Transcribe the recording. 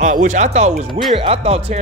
Which I thought was weird. I thought Terrence